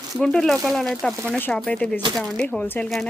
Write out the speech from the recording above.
Guntur local అయితే తప్పకుండా shop అయితే విజిట్ అవ్వండి. హోల్సేల్గా అయినా.